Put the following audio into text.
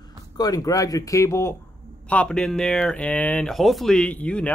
Go ahead and grab your cable, pop it in there, and hopefully you now